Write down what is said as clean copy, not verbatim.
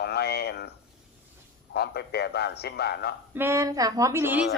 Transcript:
ใหม่ หอมไป 8 บ้าน 10 บ้านเนาะ แม่นค่ะ หอมอีหลี